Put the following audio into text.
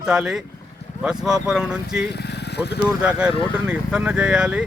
బసవాపురం నుంచి పొద్దుటూరు దాకా రోడ్డును విస్తరణ చేయాలి.